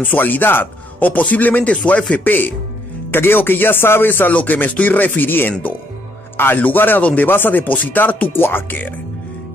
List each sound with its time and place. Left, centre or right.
0.0 s speech: left